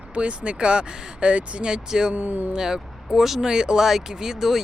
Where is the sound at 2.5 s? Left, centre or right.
Centre.